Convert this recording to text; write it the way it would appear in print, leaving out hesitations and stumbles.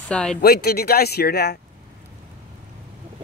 Side. Wait, did you guys hear that?